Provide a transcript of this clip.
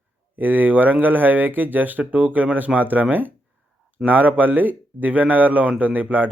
ఇది వరంగల్ హైవేకి just 2 kilometres మాత్రమే. నారపల్లి దివ్యనగర్లో ఉంటుంది ఈ ప్లాట్.